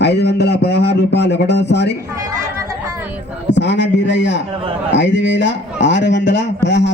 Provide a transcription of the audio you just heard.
516 రూపాయలు ఒకటోసారి. సాన బీరయ్య 5616.